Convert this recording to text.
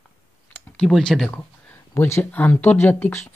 কি বলছে দেখো, বলছে আন্তর্জাতিক।